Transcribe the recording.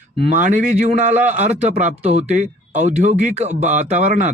मानवी जीवनाला अर्थ प्राप्त होते. औद्योगिक वातावरणात.